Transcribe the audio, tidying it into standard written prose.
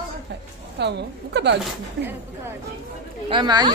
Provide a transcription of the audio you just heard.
Tamam. Bu kadarcık mı? Evet, bu kadar. Hemen.